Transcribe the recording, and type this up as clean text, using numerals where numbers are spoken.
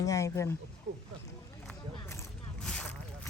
ใหญ่เพิ่น